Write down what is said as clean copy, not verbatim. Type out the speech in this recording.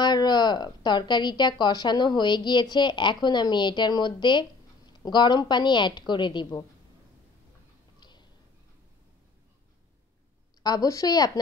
আর তরকারিটা কষানো হয়ে গিয়েছে। এখন আমি এটার মধ্যে গরম পানি অ্যাড করে দিব। অবশ্যই আপনারা।